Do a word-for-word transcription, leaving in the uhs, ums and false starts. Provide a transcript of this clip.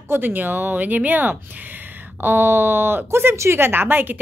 거든요. 왜냐면 어, 꽃샘추위가 남아있기 때문에.